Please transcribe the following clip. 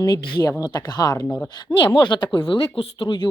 Не б'є, воно так гарно. Ні, можна таку велику струю.